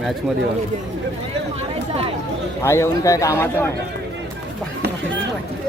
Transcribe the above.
मॅचमध्ये येऊन हा येऊन काय कामाचा नाही.